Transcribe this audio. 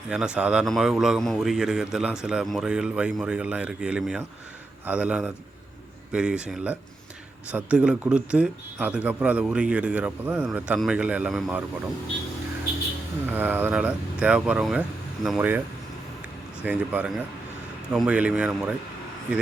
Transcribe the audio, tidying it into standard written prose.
ஏன்னா சாதாரணமாகவே உலோகமாக உருகி எடுக்கிறதெல்லாம் சில முறைகள் வழிமுறைகள்லாம் இருக்குது எளிமையாக, அதெல்லாம் பெரிய விஷயம் இல்லை. சத்துக்களை கொடுத்து அதுக்கப்புறம் அதை உருகி எடுக்கிறப்ப தான் அதனுடைய தன்மைகள் எல்லாமே மாறுபடும். அதனால் தேவைப்படுறவங்க இந்த முறையை செஞ்சு பாருங்கள். ரொம்ப எளிமையான முறை.